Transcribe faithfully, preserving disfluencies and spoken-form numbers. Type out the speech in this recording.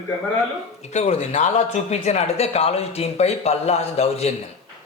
కెమెరాలు. ఇక్కడ కూడా ఉంది. నాలా చూపించిన అడిగితే కాలేజీ టీంపై పల్లా దౌర్జన్యం.